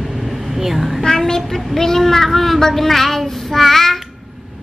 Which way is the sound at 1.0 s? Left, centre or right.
Centre.